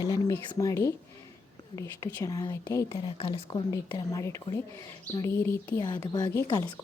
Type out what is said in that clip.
ಎಲ್ಲ ಮಿಕ್ಸ್ ಮಾಡಿ ನೋಡಿ ಎಷ್ಟು ಚೆನ್ನಾಗೈತೆ. ಈ ಥರ ಕಲಸ್ಕೊಂಡು ಈ ಥರ ಮಾಡಿಟ್ಕೊಳ್ಳಿ. ನೋಡಿ, ಈ ರೀತಿ ಹದವಾಗಿ ಕಲಸ್ಕೊಳ್ಳಿ.